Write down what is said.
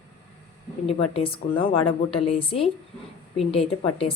పిండి పట్టేసుకుందాం. వడబుట్టలేసి పిండి అయితే.